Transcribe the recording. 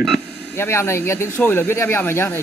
FM này nghe tiếng sôi là biết FM này nhá. Này.